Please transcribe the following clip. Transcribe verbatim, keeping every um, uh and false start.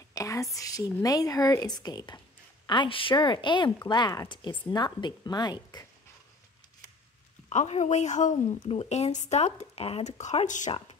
As she made her escape. I sure am glad it's not Big Mike. On her way home, Luann stopped at a card shop.